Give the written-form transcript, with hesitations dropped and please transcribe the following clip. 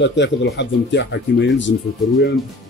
تاخذ الحظ نتاعها كما يلزم في القروان.